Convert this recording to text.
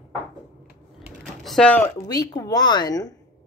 So week one,